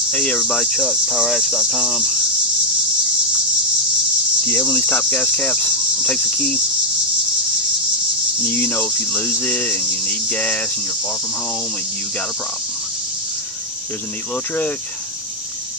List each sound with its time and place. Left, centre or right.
0.4 s cricket: centre
4.5 s cricket: left
5.2 s cricket: centre
8.5 s cricket: left
8.8 s cricket: left